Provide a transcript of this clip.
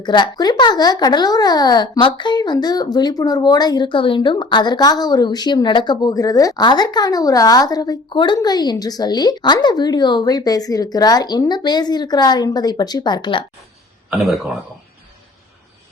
குறிப்பாக கடலோர மக்கள் விழிப்புணர்வோட இருக்க வேண்டும், அதற்காக ஒரு விஷயம் நடக்க போகிறது, அதற்கான ஒரு ஆதரவை கொடுங்கள் என்று சொல்லி அந்த வீடியோவில் பேசியிருக்கிறார். என்ன பேசியிருக்கிறார் என்பதை பற்றி பார்க்கலாம். அனைவருக்கும் வணக்கம்.